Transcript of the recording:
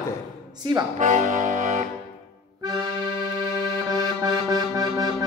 Si va!